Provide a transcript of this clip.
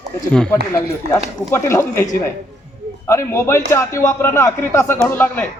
त्याची कुपाटी लागली होती. अशी कुपाटी लावून घ्यायची नाही. अरे, मोबाईलच्या अतिवापरानं आखरी तास घडू लागले.